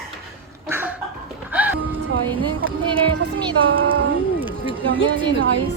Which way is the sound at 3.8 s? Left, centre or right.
Right.